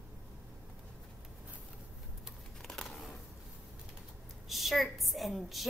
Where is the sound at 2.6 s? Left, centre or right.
Centre.